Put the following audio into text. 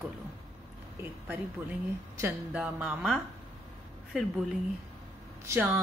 बोलो, एक बारी बोलेंगे चंदा मामा, फिर बोलेंगे चांद।